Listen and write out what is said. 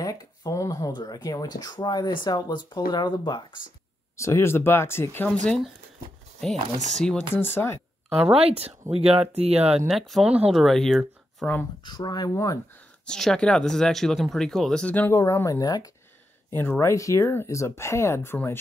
Neck phone holder. I can't wait to try this out. Let's pull it out of the box. So here's the box it comes in, and let's see what's inside. All right, we got the neck phone holder right here from TriOne. Let's check it out. This is actually looking pretty cool. This is going to go around my neck, and right here is a pad for my